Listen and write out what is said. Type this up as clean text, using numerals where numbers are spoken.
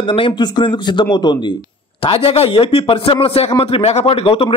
నిర్ణయం తీసుకునేందుకు సిద్ధమవుతోంది. తాజాగా ఏపీ పరిశ్రమల శాఖ మంత్రి మేకపాటి గౌతమ్